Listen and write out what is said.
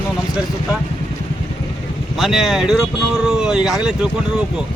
ನಮಸ್ಕರಿಸುತ್ತಾ, ಮಾನ್ಯ ಯಡಿಯೂರಪ್ಪನವರು ಈಗಾಗಲೇ ತಿಳ್ಕೊಂಡಿರ್ಬೇಕು.